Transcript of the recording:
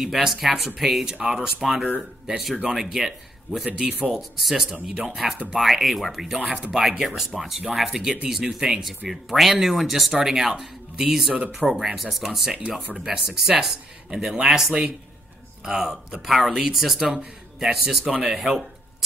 Best capture page autoresponder that you're going to get with a default system. You don't have to buy Aweber. You don't have to buy GetResponse. You don't have to get these new things. If you're brand new and just starting out, these are the programs that's going to set you up for the best success. And then lastly, the PowerLead system. That's just going to help.